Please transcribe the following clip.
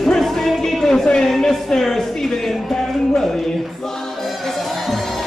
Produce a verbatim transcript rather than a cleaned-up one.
Kristen Giclas and Mister Stephen Pavarotti.